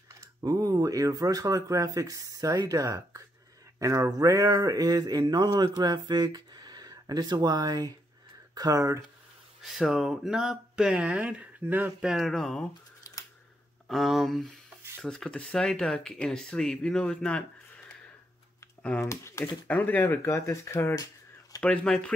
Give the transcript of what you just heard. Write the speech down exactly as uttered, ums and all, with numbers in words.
Ooh, a reverse holographic Psyduck. And our rare is a non-holographic, and it's a Y card. So, not bad. Not bad at all. Um, so let's put the Psyduck in a sleeve. You know, it's not... Um, it's, I don't think I ever got this card, but it's my pre.